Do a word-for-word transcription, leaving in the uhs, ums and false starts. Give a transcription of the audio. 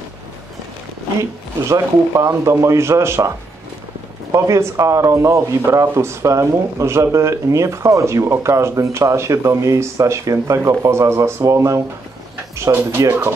I rzekł Pan do Mojżesza: powiedz Aaronowi, bratu swemu, żeby nie wchodził o każdym czasie do miejsca świętego poza zasłonę przed wieką.